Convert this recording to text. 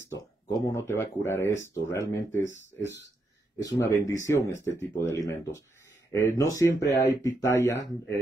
¿Cómo no te va a curar esto? Realmente es una bendición este tipo de alimentos. No siempre hay pitaya.